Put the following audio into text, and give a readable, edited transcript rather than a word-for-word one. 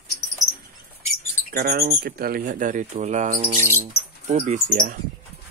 Sekarang kita lihat dari tulang pubis ya.